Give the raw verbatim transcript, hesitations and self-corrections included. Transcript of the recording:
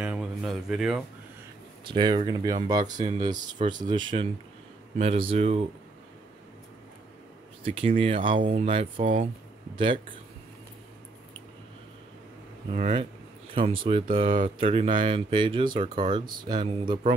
And with another video. Today we're going to be unboxing this first edition MetaZoo Stikini Owl Nightfall deck. Alright, comes with uh, thirty-nine pages or cards and the promo.